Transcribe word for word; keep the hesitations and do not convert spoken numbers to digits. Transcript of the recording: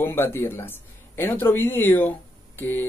Combatirlas. En otro video que